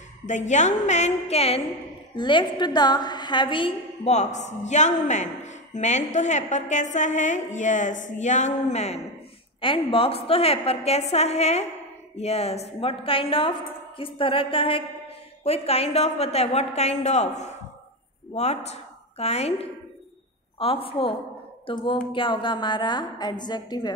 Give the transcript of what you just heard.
The young man can lift the heavy box. Young man, man तो है पर कैसा है? Yes, young man. And box तो है पर कैसा है? Yes, what kind of, किस तरह का है? कोई काइंड ऑफ बताए, what kind of, what kind of हो तो वो क्या होगा हमारा एडजेक्टिव है।